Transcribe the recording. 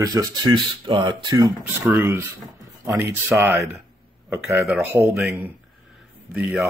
There's just two screws on each side, okay, that are holding the